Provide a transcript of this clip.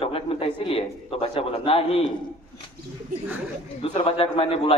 Chocolate मिलता है इसीलिए? तो बच्चा बोला नहीं। दूसरा बच्चा को मैंने बोला।